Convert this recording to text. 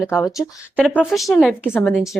కావచ్చు, తన professional life కి సంబంధించిన.